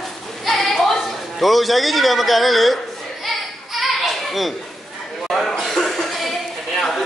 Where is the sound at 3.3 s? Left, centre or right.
Centre.